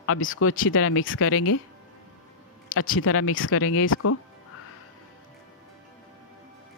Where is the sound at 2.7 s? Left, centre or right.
Left.